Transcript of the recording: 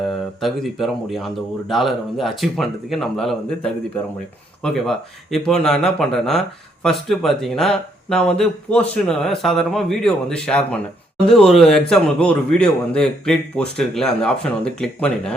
தகுதி பெற முடியும். அந்த $1 வந்து அச்சீவ் பண்ணுறதுக்கு நம்மளால் வந்து தகுதி பெற முடியும். ஓகேவா? இப்போ நான் என்ன பண்ணுறேன்னா, ஃபஸ்ட்டு பார்த்தீங்கன்னா நான் வந்து போஸ்ட்டுன்னு சாதாரணமாக வீடியோ வந்து ஷேர் பண்ணேன். வந்து ஒரு எக்ஸாம்பிளுக்கு ஒரு வீடியோ வந்து கிரியேட் போஸ்ட் இருக்குல்ல, அந்த ஆப்ஷன் வந்து கிளிக் பண்ணிட்டேன்.